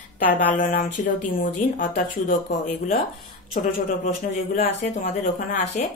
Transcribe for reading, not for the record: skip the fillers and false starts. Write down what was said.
তার বাল্য নাম ছিল তেমুজিন, অর্থাৎ সুদক্ষ। এগুলো ছোট ছোট প্রশ্ন যেগুলো আছে তোমাদের ওখানে আসে।